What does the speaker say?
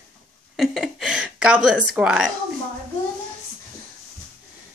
Goblet squat. Oh my goodness.